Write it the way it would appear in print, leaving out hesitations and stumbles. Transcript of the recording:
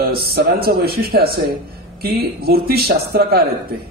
सरांचं वैशिष्ट्य असं आहे की मूर्तिशास्त्रकार आहेत ते.